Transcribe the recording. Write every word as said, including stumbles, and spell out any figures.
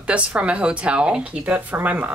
This from a hotel. I'm gonna keep it for my mom.